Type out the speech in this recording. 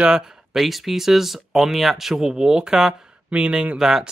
Base pieces on the actual walker, meaning that